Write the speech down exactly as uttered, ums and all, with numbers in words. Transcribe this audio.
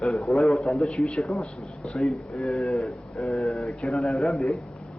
Evet. Kolay ortamda çivi çakamazsınız. Sayın e, e, Kenan Evren Bey.